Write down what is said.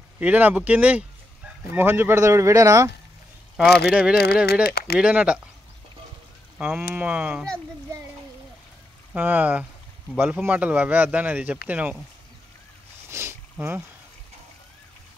వీడేనా బుక్కింది? మోహన్ చూపెడతా వీడు, వీడేనా? వీడే వీడే వీడే వీడే వీడేనట. అమ్మా బల్బు మాటలు అవే అద్దనేది చెప్తే నువ్వు.